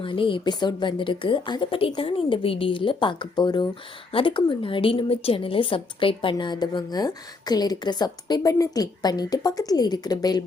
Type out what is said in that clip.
Episode வந்திருக்கு. அதை பற்றி தான் இந்த வீடியோவில் பார்க்க போகிறோம். அதுக்கு முன்னாடி நம்ம சேனலை சப்ஸ்கிரைப் பண்ணாதவங்க கீழே இருக்கிற சப்ஸ்கிரைப் பட்டனை கிளிக் பண்ணிவிட்டு பக்கத்தில் இருக்கிற பெல்